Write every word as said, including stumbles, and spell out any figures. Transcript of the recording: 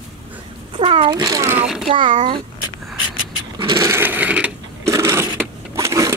Fa, fa, fa.